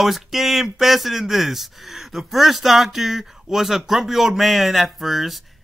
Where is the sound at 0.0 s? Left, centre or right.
Centre.